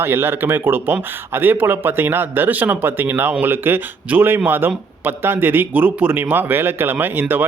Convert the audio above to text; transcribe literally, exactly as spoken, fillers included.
எல்லாருக்குமே கொடுப்போம். அதே போல் பார்த்தீங்கன்னா தரிசனம் பார்த்தீங்கன்னா உங்களுக்கு ஜூலை மாதம் பத்தாம் தேதி குரு பூர்ணிமா வேலைக்கிழமை இந்த.